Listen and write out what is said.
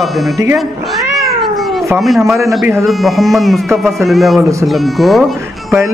देना, ठीक है। सामीन, हमारे नबी हज़रत मोहम्मद मुस्तफ़ा सल्लल्लाहु अलैहि वसल्लम को पहले।